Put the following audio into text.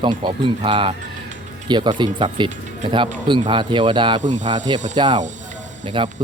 ต้องขอพึ่งพา เกี่ยวกับสิ่งศักดิ์สิทธิ์นะครับ พึ่งพาเทวดา พึ่งพาเทพเจ้า นะครับ